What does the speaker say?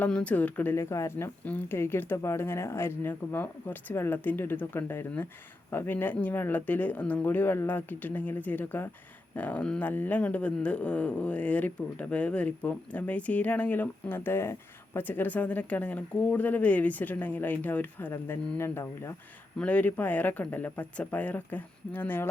വെള്ളമൊന്നും ചേർക്കണില്ല. കാരണം കഴുകിയെടുത്ത പാടിങ്ങനെ അരിഞ്ഞ് നോക്കുമ്പോൾ കുറച്ച് വെള്ളത്തിന്റെ ഒരു ഇതൊക്കെ ഉണ്ടായിരുന്നു. അപ്പോൾ പിന്നെ ഇനി വെള്ളത്തിൽ ഒന്നും കൂടി വെള്ളമാക്കിയിട്ടുണ്ടെങ്കിൽ ചീരൊക്കെ നല്ല അങ്ങോട്ട് വെന്ത് ഏറിപ്പോവും കേട്ടോ, വേവേറിപ്പോവും. അപ്പോൾ ഈ ചീരാണെങ്കിലും ഇങ്ങനത്തെ പച്ചക്കറി സാധനമൊക്കെ ആണെങ്കിലും കൂടുതൽ വേവിച്ചിട്ടുണ്ടെങ്കിൽ അതിന്റെ ആ ഒരു ഫലം തന്നെ ഉണ്ടാവില്ല. നമ്മളൊരു പയറൊക്കെ ഉണ്ടല്ലോ, പച്ചപ്പയറൊക്കെ നീളം.